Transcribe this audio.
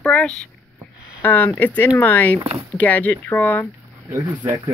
Brush. It's in my gadget drawer. It looks exactly.